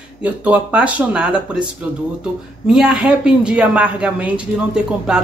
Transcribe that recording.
Eu tô apaixonada por esse produto. Me arrependi amargamente de não ter comprado.